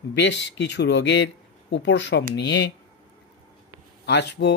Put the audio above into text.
বেশ কিছু রোগের উপশম নিয়ে আসব।